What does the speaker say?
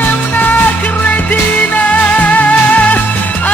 Una cretina.